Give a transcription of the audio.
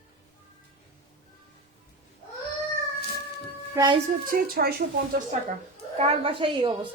Price হচ্ছে 650 টাকা। কার বাসায় এই অবস্থা?